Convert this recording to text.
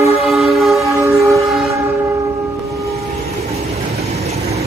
(no speech)